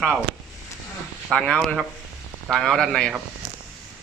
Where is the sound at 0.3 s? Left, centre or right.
Centre.